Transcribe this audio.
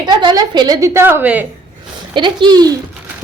এটা তাহলে ফেলে দিতে হবে। এটা কি?